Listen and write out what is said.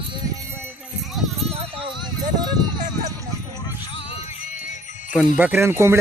पण बकऱ्यान कोंबड्या.